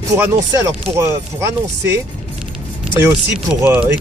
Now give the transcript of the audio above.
Pour annoncer, alors pour annoncer et aussi pour